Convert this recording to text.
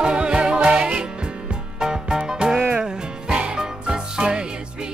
Only way. Yeah. Fantasy is real.